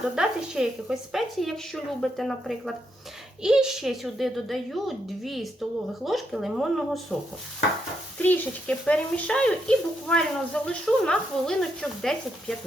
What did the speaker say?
Додати ще якихось спецій, якщо любите, наприклад. І ще сюди додаю 2 столових ложки лимонного соку. Трішечки перемішаю і буквально залишу на хвилиночок 10-15.